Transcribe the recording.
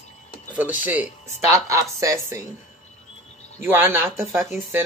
Full of shit. Stop obsessing. You are not the fucking center.